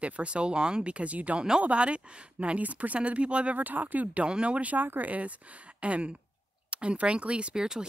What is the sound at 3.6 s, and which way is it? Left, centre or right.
Speech, right.